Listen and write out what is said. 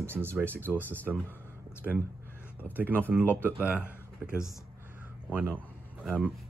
Simpson's race exhaust system that's been, I've taken off and lobbed it there because why not?